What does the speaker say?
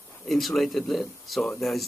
Insulated lid. So there is